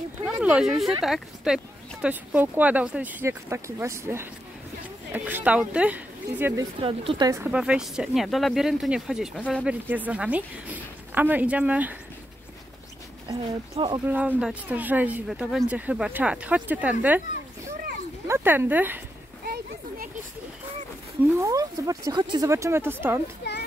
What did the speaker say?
Namroził się, tak. Tutaj ktoś poukładał ten śnieg w takie właśnie kształty. I z jednej strony tutaj jest chyba wejście. Nie, do labiryntu nie wchodziliśmy. To labirynt jest za nami. A my idziemy pooglądać te rzeźby. To będzie chyba czad. Chodźcie tędy. No tędy. Ej, to są jakieś literki. No, zobaczcie, chodźcie, zobaczymy to stąd.